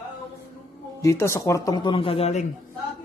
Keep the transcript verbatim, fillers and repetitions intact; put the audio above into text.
Dito sa kwartong to nang gagaling.